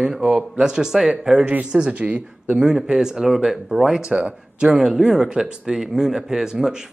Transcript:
Or let's just say it, perigee, syzygy, the moon appears a little bit brighter. During a lunar eclipse, the moon appears much